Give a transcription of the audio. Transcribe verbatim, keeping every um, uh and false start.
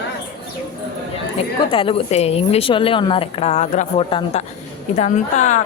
ఎక్కువ తెలుగు, ఇంగ్లీష్ వాళ్ళే ఉన్నారు ఇక్కడ. ఆగ్రా ఫోర్ట్ అంతా ఇదంతా.